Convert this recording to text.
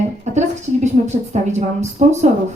A teraz chcielibyśmy przedstawić Wam sponsorów.